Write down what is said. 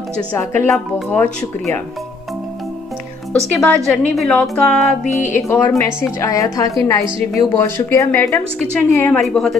जज़ाकल्लाह, बहुत शुक्रिया। उसके बाद जर्नी व्लॉग का भी एक और मैसेज आया था कि नाइस रिव्यू, बहुत शुक्रिया। मैडम्स किचन है हमारी बहुत।